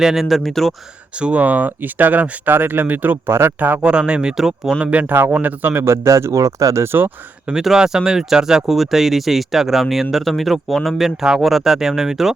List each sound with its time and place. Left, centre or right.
0.0 s speech: centre
1.1 s speech: centre
3.8 s speech: centre
4.9 s speech: right
6.8 s speech: right
7.4 s speech: centre